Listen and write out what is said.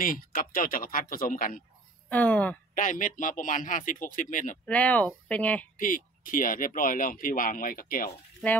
นี่กับเจ้าจักรพรรดิผสมกัน เออ ได้เม็ดมาประมาณ50-60 เม็ดน่ะ แล้วเป็นไง พี่เขี่ยเรียบร้อยแล้วพี่วางไว้กับแก้ว แล้ว